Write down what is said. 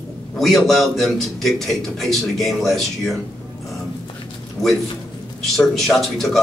We allowed them to dictate the pace of the game last year with certain shots we took.